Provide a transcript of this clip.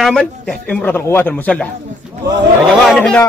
نعمل تحت امرة القوات المسلحة. يا جماعة نحن.